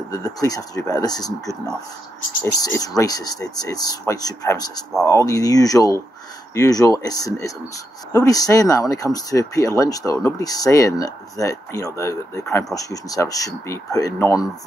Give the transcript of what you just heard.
The police have to do better. This isn't good enough. It's racist. It's white supremacist. All the usual ists and isms. Nobody's saying that when it comes to Peter Lynch, though. Nobody's saying that, you know, the Crime Prosecution Service shouldn't be putting non